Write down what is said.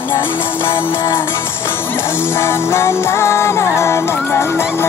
Na na na na na na na na na na.